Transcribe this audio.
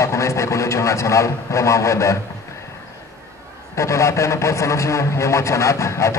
Cum este Colegiul Național Roman Vodă. Totodată nu pot să nu fiu emoționat atunci.